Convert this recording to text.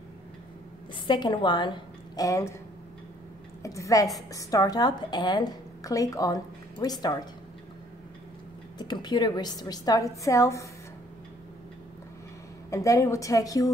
The second one, and Advanced Startup, and click on Restart. The computer will restart itself, and then it will take you